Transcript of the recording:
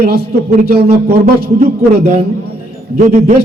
রাষ্ট্র পরিচালনা করবার সুযোগ করে দেন, যদি দেশ।